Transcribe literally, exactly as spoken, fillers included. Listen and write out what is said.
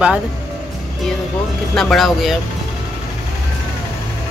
बाद ये देखो कितना बड़ा हो गया।